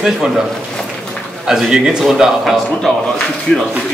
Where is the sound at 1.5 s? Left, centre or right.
Centre.